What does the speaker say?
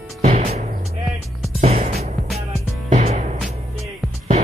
8, 7, 6.